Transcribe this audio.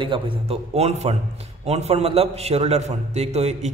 का पैसा। तो own fund, own fund मतलब share holder fund. तो एक तो।